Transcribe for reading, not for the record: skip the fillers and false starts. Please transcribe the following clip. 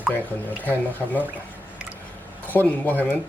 แป้งข้าวเหนียวแทนเนาะครับเนาะ คนบ่ให้มัน